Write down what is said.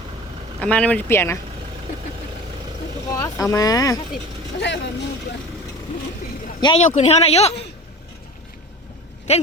เอามา นี่มันจะเปียกนะ เอามา ยายยกขึ้นให้เฮาหน่อยโย